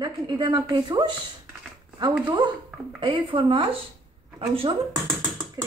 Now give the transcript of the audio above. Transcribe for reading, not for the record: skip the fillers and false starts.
لكن إذا ما لقيتوش عوضوه باي فرماج أو جبن.